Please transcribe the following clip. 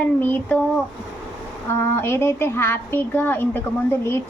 మీతో ఏదైతే హ్యాపీగా ఇంతకుముందు లీడ్.